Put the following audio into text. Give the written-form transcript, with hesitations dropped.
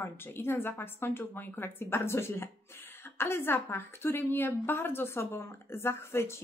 Kończy. I ten zapach skończył w mojej kolekcji bardzo źle. Ale zapach, który mnie bardzo sobą zachwycił.